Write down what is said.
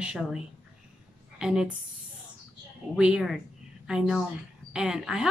And it's weird, I know. And I have